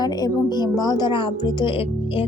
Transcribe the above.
এবং হিমবাহ দ্বারা আবৃত এক।